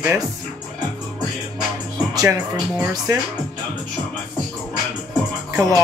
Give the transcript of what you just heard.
Davis, Jennifer Morrison, Kalal.